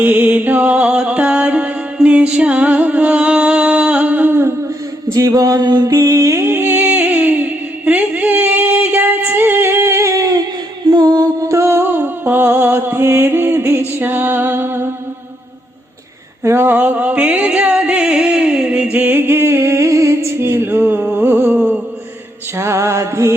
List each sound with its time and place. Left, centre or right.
0.0 s music: right
5.1 s music: right
5.9 s mantra: right
6.4 s music: right
10.8 s music: right
11.4 s music: right
16.4 s music: right
22.5 s music: right